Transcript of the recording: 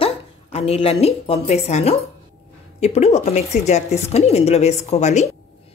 ఆ నీళ్ళన్నీ వంపేశాను. ఇప్పుడు ఒక మిక్సీ జార్ తీసుకొని ఇందులో వేసుకోవాలి.